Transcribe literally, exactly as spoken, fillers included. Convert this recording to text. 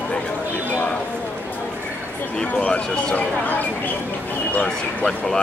And people are people are just so people are quite polite.